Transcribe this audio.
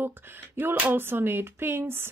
You'll also need pins.